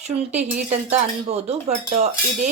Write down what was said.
ಶುಂಠಿ ಹೀಟ್ ಅಂತ ಅನ್ಬೋದು, ಬಟ್ ಇದೇ.